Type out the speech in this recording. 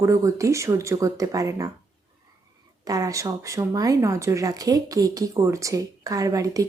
অগ্রগতি সহ্য করতে পারে না। তারা সব সময় নজর রাখে কে কী করছে, কার বাড়িতে।